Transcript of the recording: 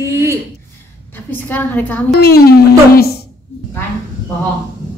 Tapi sekarang hari Kamis. Kan, bohong.